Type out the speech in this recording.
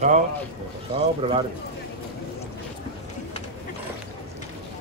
Pasado, pero largo.